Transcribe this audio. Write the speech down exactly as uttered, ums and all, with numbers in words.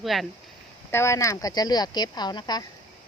พื่อน แต่ว่าน้ำก็จะเลือกเก็บเอานะคะ